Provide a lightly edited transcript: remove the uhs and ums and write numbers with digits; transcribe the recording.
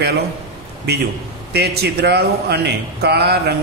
પહેલો. બીજું, તે છિદ્રાળુ અને કાળા રંગ.